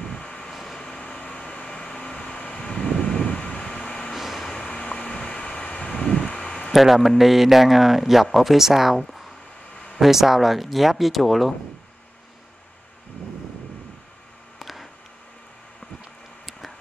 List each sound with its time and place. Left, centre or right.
0.0 s vehicle: left
1.0 s vehicle: left
3.3 s vehicle: left
3.6 s vehicle: centre
4.2 s vehicle: centre
4.5 s vehicle: left
6.7 s speech: centre
14.6 s a sound: centre